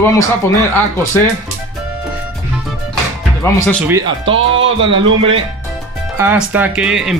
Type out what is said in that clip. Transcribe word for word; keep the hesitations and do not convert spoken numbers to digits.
Vamos a poner a cocer. Le vamos a subir a toda la lumbre hasta que